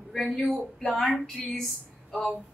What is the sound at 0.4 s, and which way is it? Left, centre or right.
A woman's voice, centre.